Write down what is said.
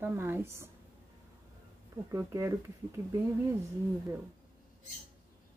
Mais, porque eu quero que fique bem visível.